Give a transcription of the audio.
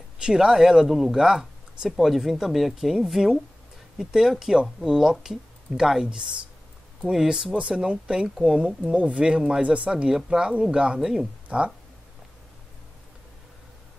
Tirar ela do lugar, você pode vir também aqui em View e tem aqui, ó, Lock Guides. Com isso você não tem como mover mais essa guia para lugar nenhum, tá?